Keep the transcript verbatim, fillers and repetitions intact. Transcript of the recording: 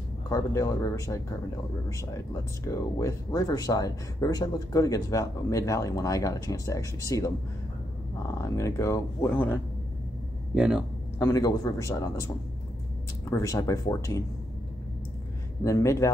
Carbondale at Riverside, Carbondale at Riverside. Let's go with Riverside. Riverside looks good against Val- Mid-Valley when I got a chance to actually see them. Uh, I'm going to go... Wait, hold on. Yeah, no. I'm going to go with Riverside on this one. Riverside by fourteen. And then Mid-Valley.